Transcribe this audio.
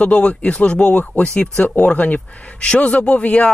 Посадових і службових осіб цих органів, що зобов'язує.